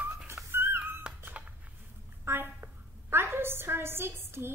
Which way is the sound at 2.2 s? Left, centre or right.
Right.